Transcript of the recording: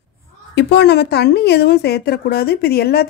இப்போது நம்ம தண்ணி எதுவும் சேர்த்துடக்கூடாது. இப்போ இது எல்லாத்தையும்